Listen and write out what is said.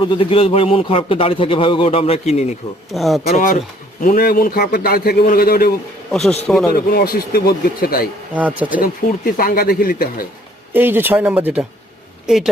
যদি গৃহস্থ ভরে মন খারাপ করে দাঁড়িয়ে থাকে ভাবে গরুটা আমরা কিনে নিখো। কারণ আর মনে মন খারাপ করে দাঁড়িয়ে থাকে মনে করে ওটা অসুস্থ মনে হবে। কোনো অসুস্থ বোধ করছে তাই। আচ্ছা আচ্ছা। একদম ফুর্তি চাঙ্গা দেখে নিতে হয়। এই যে 6 নাম্বার যেটা, এইটা।